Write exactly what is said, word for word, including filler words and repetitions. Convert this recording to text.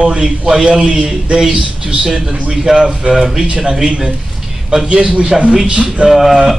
Probably quite early days to say that we have uh, reached an agreement. But yes, we have reached uh,